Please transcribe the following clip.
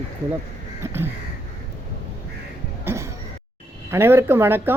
அனைவருக்கும் வணக்கம்.